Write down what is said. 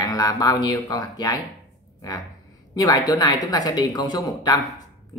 Là bao nhiêu con hạt giấy? Như vậy chỗ này chúng ta sẽ điền con số 100.